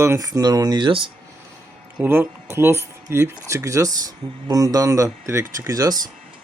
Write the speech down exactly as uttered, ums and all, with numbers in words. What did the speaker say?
Üstünden oynayacağız. Buradan close deyip çıkacağız. Bundan da direkt çıkacağız.